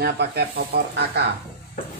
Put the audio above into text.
Pakai popor AK.